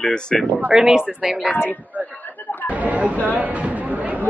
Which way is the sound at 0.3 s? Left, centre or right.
Centre.